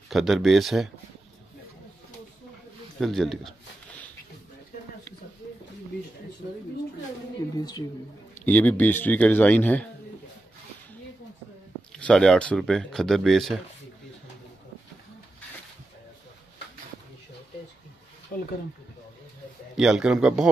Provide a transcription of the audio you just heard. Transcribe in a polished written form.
खद्दर base है। जल्दी जल्दी कर। ये भी 20 ट्री का डिज़ाइन है, 850 रुपये, खद्दर बेस है। ये अलकरम का बहुत।